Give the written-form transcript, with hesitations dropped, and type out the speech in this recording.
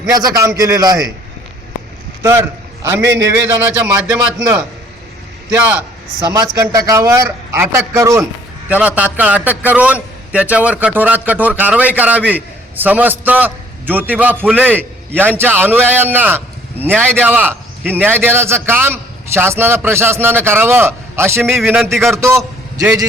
फेकण्याचं काम केलेलं आहे. तर आम्ही निवेदनाच्या माध्यमातून त्या समाजकंटकावर अटक करून, त्याला तात्काळ अटक करून त्याच्यावर कठोरात कठोर कारवाई करावी. समस्त ज्योतिबा फुले यांच्या अनुयायांना न्याय द्यावा. ही न्याय देण्याचं काम शासनानं, प्रशासनानं करावं अशी मी विनंती करतो. जय.